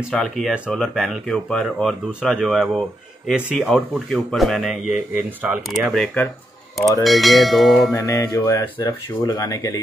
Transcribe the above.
Install किया है solar panel के ऊपर, और दूसरा जो है वो एसी आउटपुट के ऊपर मैंने ये इंस्टॉल किया है ब्रेकर। और ये दो मैंने जो है सिर्फ शू लगाने के लिए।